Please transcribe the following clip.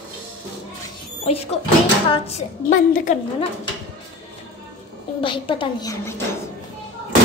और इसको एक हाथ से बंद करना ना भाई, पता नहीं यार मैं कैसे।